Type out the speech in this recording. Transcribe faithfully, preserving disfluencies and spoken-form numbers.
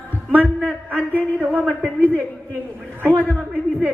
มันน่ะอันแค่นี้แต่ว่ามันเป็นวิเศษจริงๆ เพราะว่าถ้ามันไม่วิเศษ